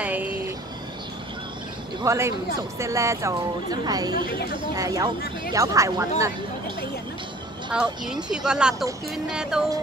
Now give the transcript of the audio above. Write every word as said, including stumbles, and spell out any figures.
係如果你唔熟悉咧，就真係誒有有排揾啊！好，遠處個辣杜鵑咧都。